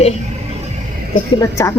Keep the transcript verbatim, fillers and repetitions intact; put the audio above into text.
จะขึ้นรถจอด